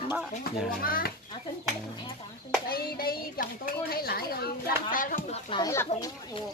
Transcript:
Dạ. Đi chồng tôi thấy lại rồi lên xe không được lại là cũng buồn.